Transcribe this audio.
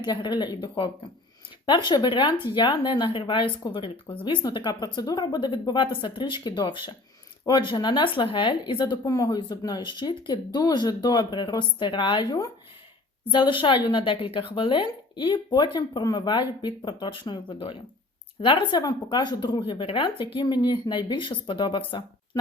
Для гриля і духовки. Перший варіант: я не нагріваю сковорідку. Звісно, така процедура буде відбуватися трішки довше. Отже, нанесла гель і за допомогою зубної щітки дуже добре розтираю, залишаю на декілька хвилин і потім промиваю під проточною водою. Зараз я вам покажу другий варіант, який мені найбільше сподобався.